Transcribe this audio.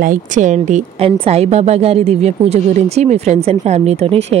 Like చేయండి. And Saibaba గారి దివ్య పూజ గురించి మీ ఫ్రెండ్స్ అండ్ ఫ్యామిలీతోనే షేర్.